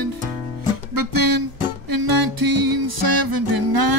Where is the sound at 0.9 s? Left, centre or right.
Right.